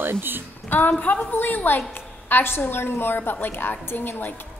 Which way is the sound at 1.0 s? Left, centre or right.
Left.